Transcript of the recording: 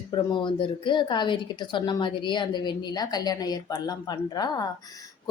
Promo வந்திருக்கு. காவேரி கிட்ட சொன்ன மாதிரியே அந்த வெண்ணிலா கல்யாண ஏற்பாடெலாம் பண்ணுறா.